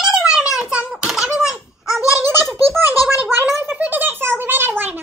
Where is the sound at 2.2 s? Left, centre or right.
Right.